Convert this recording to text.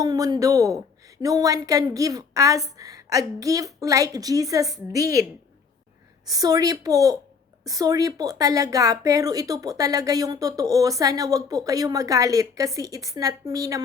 Mundo. No one can give us a gift like Jesus did. Sorry po. Sorry po talaga, pero ito po talaga yung totoo. Sana wag po kayo magalit kasi it's not me na.